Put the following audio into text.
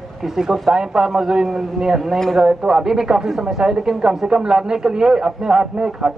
किसी को टाइम पर मजदूरी नहीं मिल रहा है, तो अभी भी काफ़ी समस्या है, लेकिन कम से कम लड़ने के लिए अपने हाथ में एक।